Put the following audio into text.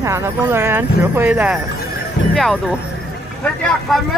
场的工作人员指挥在调度。